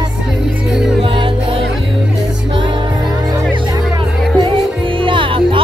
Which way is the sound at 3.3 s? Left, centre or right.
Right.